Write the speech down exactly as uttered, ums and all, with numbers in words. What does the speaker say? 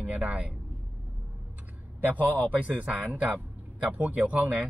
เงี้ยได้ แต่พอออกไปสื่อสารกับกับผู้เกี่ยวข้องนะ